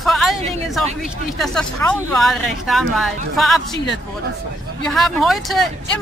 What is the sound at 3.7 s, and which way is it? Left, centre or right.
Speech, left.